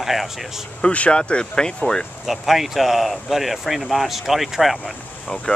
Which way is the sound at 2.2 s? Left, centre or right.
Centre.